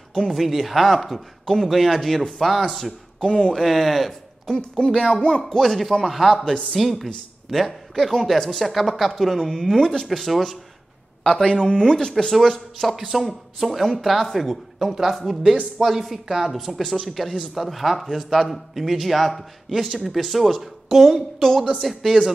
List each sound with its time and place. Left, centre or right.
0.3 s speech: centre
3.3 s speech: left
3.5 s speech: centre
4.6 s speech: left
5.6 s speech: centre
6.4 s speech: left
6.7 s speech: centre
9.8 s speech: centre
10.0 s speech: centre
11.3 s speech: left
12.2 s speech: centre